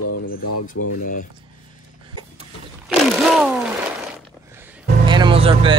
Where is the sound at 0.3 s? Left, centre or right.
Left.